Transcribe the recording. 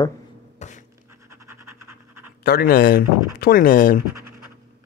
39, 29,